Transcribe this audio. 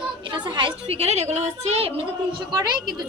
এটা হচ্ছে হাইয়েস্ট ফিগারের, এগুলো হচ্ছে এমনিতে 300 করে, কিন্তু।